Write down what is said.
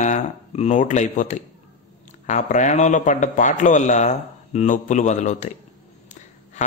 నోట్లు అయిపోతాయి. ఆ ప్రయాణంలో పడ్డ పాటల వల్ల నొప్పులు మొదలవుతాయి.